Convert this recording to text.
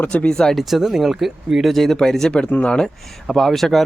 കുറച്ച് പീസ് അടിച്ചത് നിങ്ങൾക്ക് വീഡിയോ ചെയ്ത് പരിചയപ്പെടുത്തുന്നതാണ്. അപ്പോൾ ആവശ്യക്കാർ.